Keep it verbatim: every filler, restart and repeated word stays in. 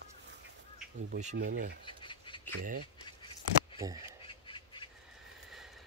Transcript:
여기 보시면은 이렇게, 예.